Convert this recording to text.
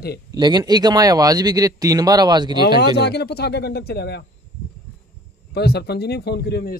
लेकिन एक हमारी आवाज भी गिरी, 3 बार आवाज गिरी। आवाज आके ना पछा आगे गंडक चला गया। पर सरपंच जी ने फोन करियो, मैं।